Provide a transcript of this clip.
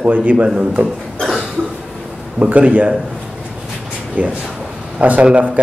Kewajiban untuk bekerja, ya, asal nafkah.